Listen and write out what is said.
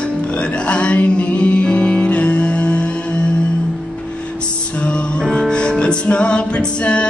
But I need it. So let's not pretend.